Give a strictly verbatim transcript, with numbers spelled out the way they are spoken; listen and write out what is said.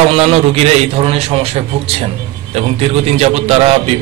অন্যান্য রোগীরা এই ধরনের সমস্যায় ভুগছেন এবং দীর্ঘদিন যাবৎ তারা।